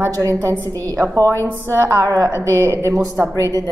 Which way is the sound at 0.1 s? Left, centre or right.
Right.